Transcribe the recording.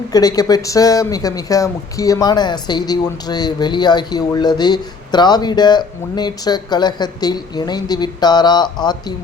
கிடைக்கப்பெற்ற மிக மிக முக்கியமான செய்தி ஒன்று வெளியாகி உள்ளது. திராவிட முன்னேற்றக் கழகத்தில் இணைந்து விட்டாரா?